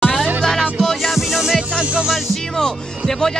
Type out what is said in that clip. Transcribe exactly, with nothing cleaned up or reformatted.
Me suda la polla, a mí no me echan como al Simo. Te voy a